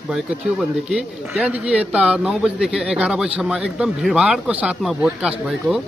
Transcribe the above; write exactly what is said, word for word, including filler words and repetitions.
भएको थियो भनेदेखि त्यहाँदेखि यता नौ बजीदेखि एघार बजीसम्म एकदम भिडभाडको साथमा भोट कास्ट भएको।